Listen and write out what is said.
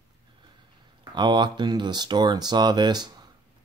I walked into the store and saw this.